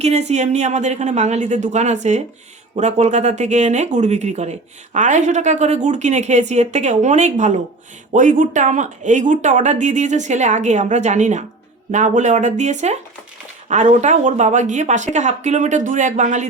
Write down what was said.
কিনেছি এমনি, আমাদের এখানে বাঙালিদের দোকান আছে, ওরা কলকাতা থেকে এনে গুড় বিক্রি করে। 250 টাকা করে গুড় কিনে খেয়েছি, এর থেকে অনেক ভালো ওই গুড়টা। এই গুড়টা অর্ডার দিয়ে দিয়েছে ছেলে আগে, আমরা জানি না, না বলে অর্ডার দিয়েছে। আর ওটা ওর বাবা গিয়ে পাশে হাফ কিলোমিটার দূরে এক বাঙালি।